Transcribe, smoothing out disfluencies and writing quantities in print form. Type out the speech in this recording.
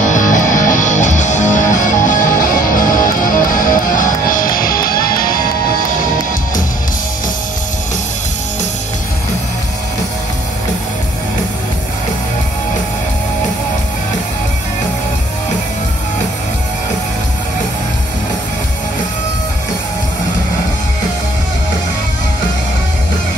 (no speech)